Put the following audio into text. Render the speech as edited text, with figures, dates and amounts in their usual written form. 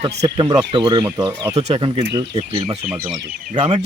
অর্থাৎ সেপ্টেম্বর অক্টোবরের মতো, অথচ এখন কিন্তু এপ্রিল মাসের মাঝামাঝি। গ্রামের।